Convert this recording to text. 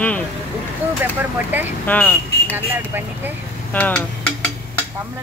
உப்பு பெப்பர் போட்டு நல்லா அப்படி பண்ணிட்டு.